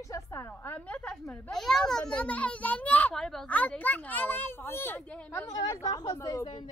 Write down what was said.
سرا اهمیتش منه. کاری با زندگی ندارم. همون اول با خود.